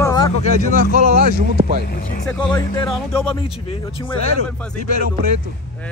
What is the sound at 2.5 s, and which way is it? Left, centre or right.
Speech, centre.